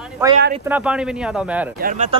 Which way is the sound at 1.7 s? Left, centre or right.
Right.